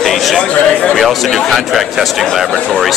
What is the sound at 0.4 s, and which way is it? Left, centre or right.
Speech, left.